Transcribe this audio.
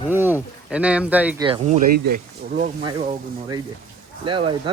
હું એને એમ થાય કે હું રહી જાય, વ્લોગમાં આવ્યા વગરનો રહી જાય. લે ભાઈ.